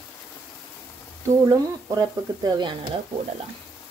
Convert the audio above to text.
தூளும் உரைப்புக்கு தேவையான அளவு போடலாம்.